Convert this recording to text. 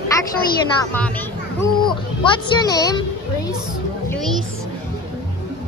Actually, you're not mommy. What's your name? Luis. Luis.